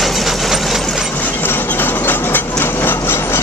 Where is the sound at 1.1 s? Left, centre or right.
Left.